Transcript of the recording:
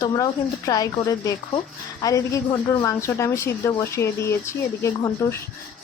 তোমরাও কিন্তু ট্রাই করে দেখো। আর এদিকে ঘন্টুর মাংসটা আমি সিদ্ধ বসিয়ে দিয়েছি। এদিকে ঘন্টুর